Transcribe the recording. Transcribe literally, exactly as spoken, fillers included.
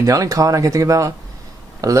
The only con I can think about, I love.